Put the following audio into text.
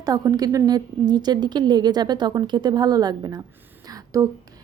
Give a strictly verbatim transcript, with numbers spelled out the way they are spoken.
তখন কিন্তু নিচের দিকে লেগে যাবে, তখন খেতে ভালো লাগবে না। তো।